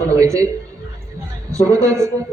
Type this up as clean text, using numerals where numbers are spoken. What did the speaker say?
व्हायचे. सोबतच.